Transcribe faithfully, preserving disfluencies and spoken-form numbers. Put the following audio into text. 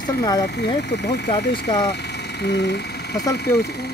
फसल में आ जाती है तो बहुत ज़्यादा इसका फसल पे।